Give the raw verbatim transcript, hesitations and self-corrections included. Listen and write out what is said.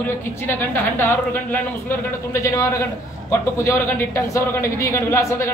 ಕಿಚ್ಚಿನ ಗಂಡ, ಹಂಡ ಹಾರೂರು ಗಂಡ, ಲಣ್ಣ ಮುಸುಳರ ಗಂಡ, ತುಂಡ ಜನಿವಾರ ಗಂಡ, ಕೊಟ್ಟು ಕುದಿಯವರ ಗಂಡ, ಇಟ್ಟಂಗಸವರ ಗಂಡ, ವಿಧಿ ಗಂಡ, ವಿಲಾಸದ ಗಂಡ.